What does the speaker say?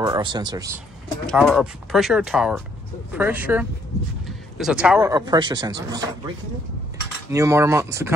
Of sensors. Tower of pressure, tower pressure. There's a tower of pressure sensors. New motor mounts to come.